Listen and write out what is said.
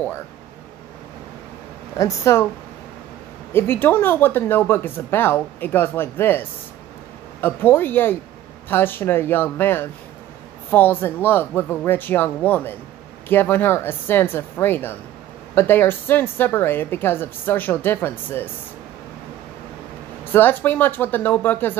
And so, if you don't know what The Notebook is about, it goes like this. A poor yet passionate young man falls in love with a rich young woman, giving her a sense of freedom. But they are soon separated because of social differences. So that's pretty much what The Notebook is.